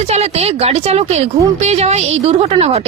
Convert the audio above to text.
চালাতে গাড়ি চালকের ঘুম পেয়ে যাওয়ায় এই দুর্ঘটনা ঘটে।